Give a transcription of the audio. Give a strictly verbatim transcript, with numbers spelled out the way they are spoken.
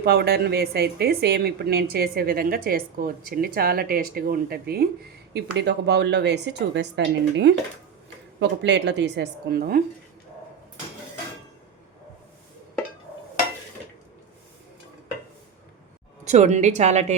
పౌడర్ని వేసి అయితే సేమ్ ఇప్పుడు నేను చేసే విధంగా చేసుకోవచ్చండి. చాలా టేస్ట్గా ఉంటుంది. ఇప్పుడు ఇది ఒక బౌల్లో వేసి చూపిస్తానండి. ఒక ప్లేట్లో తీసేసుకుందాం. చూడండి, చాలా.